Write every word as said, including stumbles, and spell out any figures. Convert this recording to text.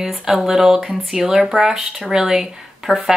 Use a little concealer brush to really perfect.